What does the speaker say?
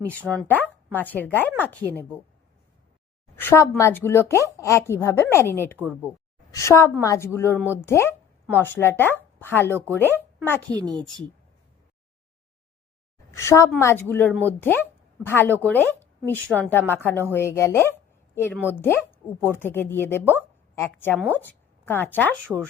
মিশ্রণটা মাছের গায়ে মাখিয়ে নেব। সব মাছগুলোকে একইভাবে ম্যারিনেট করব। সব মাছগুলোর মধ্যে মশলাটা ভালো করে মাখিয়ে নিয়েছি। সব মাছগুলোর মধ্যে ভালো করে মিশ্রণটা মাখানো হয়ে গেলে এর মধ্যে উপর থেকে দিয়ে দেব 1 চামচ কাঁচা সরষে।